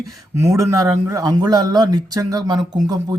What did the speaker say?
3.5 అంగుళాల్లో నిత్యంగా మనం కుంకుమ పూజ.